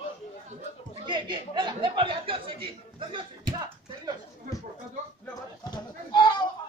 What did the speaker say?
Εκεί, εκεί, έλα, δεν πάει, τελείωσε εκεί, τελείωσε, τελείωσε.